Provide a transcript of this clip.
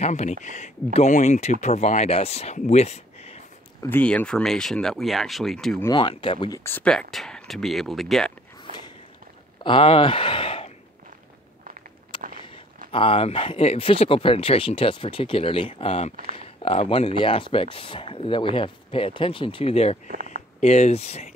Company going to provide us with the information that we actually do want, that we expect to be able to get? Physical penetration tests particularly, one of the aspects that we have to pay attention to there is